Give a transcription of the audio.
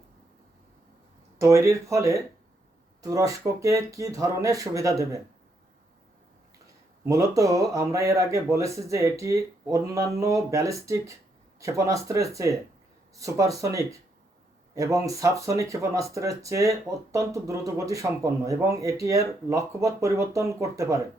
তৈরির ফলে তুরস্ককে কি ধরনের সুবিধা দেবে? মূলত আমরা এর আগে বলেছি যে এটি অন্যান্য ব্যালিস্টিক ক্ষেপণাস্ত্রের চেয়ে, সুপারসনিক এবং সাবসনিক ক্ষেপণাস্ত্রের চেয়ে অত্যন্ত দ্রুত গতি সম্পন্ন এবং এটি এর লক্ষ্যপথ পরিবর্তন করতে পারে।